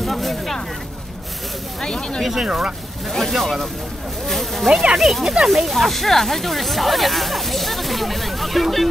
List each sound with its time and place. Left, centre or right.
0.0 s speech: centre
1.8 s speech: left
2.2 s speech: centre
3.1 s speech: centre